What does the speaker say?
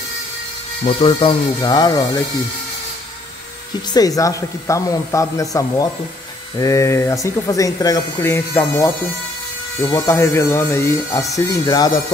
O motor já tá no lugar, ó, olha aqui. O que que vocês acham que tá montado nessa moto? Assim que eu fazer a entrega pro cliente da moto, eu vou estar revelando aí a cilindrada.